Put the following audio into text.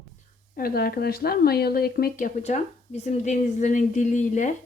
Evet arkadaşlar, mayalı ekmek yapacağım. Bizim Denizli'nin diliyle.